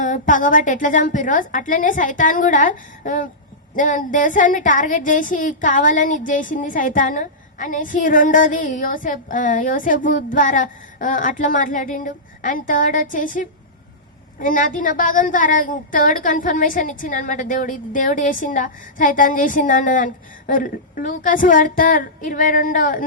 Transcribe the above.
పగబట్టి ఎట్లా చంపిర్రో అట్లనే సైతాన్ కూడా దేశాన్ని టార్గెట్ చేసి కావాలని ఇది చేసింది సైతాను అనేసి రెండోది యోసేపు ద్వారా అట్లా మాట్లాడిండు. అండ్ థర్డ్ వచ్చేసి నా దిన భాగం ద్వారా థర్డ్ కన్ఫర్మేషన్ ఇచ్చింది అనమాట దేవుడు, ఇది దేవుడు చేసిందా సైతాన్ చేసిందా అన్నదానికి. లూకా సువార్త 22.